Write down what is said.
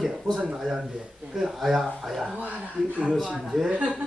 보살님 아야인데 그 아야 이것이 이제.